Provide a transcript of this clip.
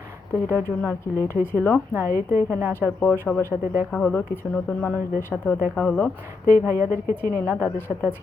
তো এটার জন্য আর কি লেট হয়েছিল। আর এই তো এখানে আসার পর সবার সাথে দেখা হলো, কিছু নতুন মানুষদের সাথেও দেখা হলো। তো এই ভাইয়াদেরকে চিনি না, তাদের সাথে আজকে।